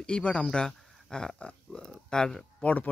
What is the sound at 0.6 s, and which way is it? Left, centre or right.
Speech, centre.